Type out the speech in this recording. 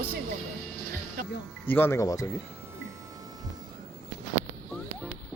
이거 안에가 맞아 이게?